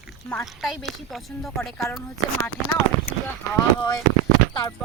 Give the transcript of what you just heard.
মাঠটাই বেশি পছন্দ করে, কারণ হচ্ছে মাঠে না অনেক সুন্দর হাওয়া হয়, তারপর।